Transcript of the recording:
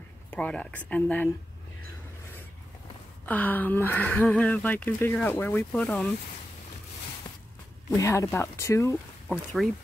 products. And then, if I can figure out where we put them, we had about 2 or 3